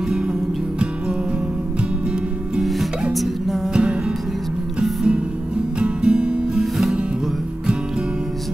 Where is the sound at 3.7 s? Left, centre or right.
Centre.